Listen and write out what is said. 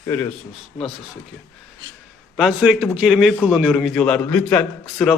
Görüyorsunuz nasıl söküyor. Ben sürekli bu kelimeyi kullanıyorum videolarda. Lütfen kusura